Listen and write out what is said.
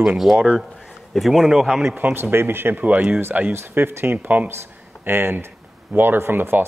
And water. If you want to know how many pumps of baby shampoo I used, I used 15 pumps and water from the faucet.